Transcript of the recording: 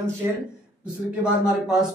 Cell, दूसरे के बाद हमारे पास।